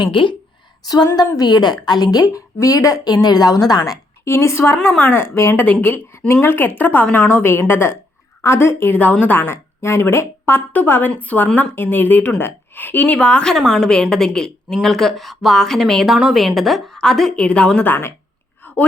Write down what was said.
എങ്കിൽ സ്വന്തം വീട് അല്ലെങ്കിൽ വീട് എന്നെഴുതാവുന്നതാണ്. ഇനി സ്വർണമാണ് വേണ്ടതെങ്കിൽ നിങ്ങൾക്ക് എത്ര പവനാണോ വേണ്ടത് അത് എഴുതാവുന്നതാണ്. ഞാനിവിടെ 10 പവൻ സ്വർണം എന്ന് എഴുതിയിട്ടുണ്ട്. ഇനി വാഹനമാണ് വേണ്ടതെങ്കിൽ നിങ്ങൾക്ക് വാഹനം ഏതാണോ വേണ്ടത് അത് എഴുതാവുന്നതാണ്.